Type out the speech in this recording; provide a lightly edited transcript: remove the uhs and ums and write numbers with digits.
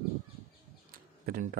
Print.